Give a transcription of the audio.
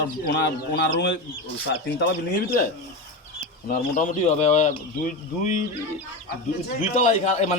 ওনার রুমে তিনতলা বিল্ডিং এর ভিতরে ওনার মোটামুটি ভাবে দুই তলাই মানে।